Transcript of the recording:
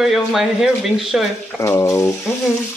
Of my hair being short. Oh.